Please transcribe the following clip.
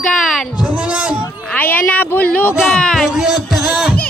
Sumunod. Ayan na, Bulugan. Pogi at saka.